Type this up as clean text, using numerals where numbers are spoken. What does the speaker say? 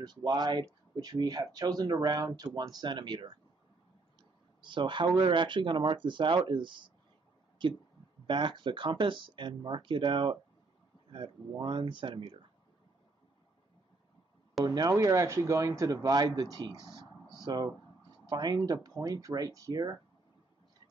Wide, which we have chosen to round to 1 centimeter. So how we're actually going to mark this out is get back the compass and mark it out at 1 centimeter. So now we are actually going to divide the teeth. So find a point right here.